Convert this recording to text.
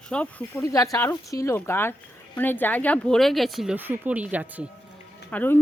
সব সুপারি গাছ আরও ছিল গাছ, মানে জায়গা ভরে গেছিলো সুপারি গাছে। আর ওই।